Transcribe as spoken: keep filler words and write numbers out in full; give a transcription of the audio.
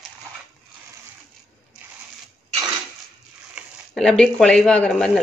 நல்லா அப்படியே குழைவாகிற மாதிரி.